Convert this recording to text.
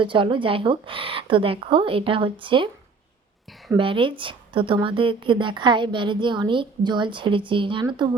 তো চলো যাই হোক, তো দেখো এটা হচ্ছে ব্যারেজ। তো তোমাদেরকে দেখায় ব্যারেজে অনেক জল ছেড়েছে, জানো তো।